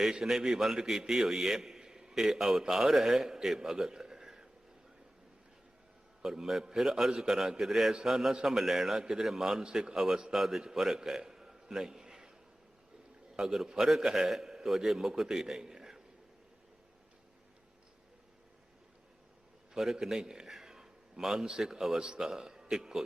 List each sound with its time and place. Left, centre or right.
0.0 s a man's voice: centre
3.7 s a sound: centre
6.2 s a man's voice: centre
13.3 s a man's voice: centre
19.7 s a man's voice: centre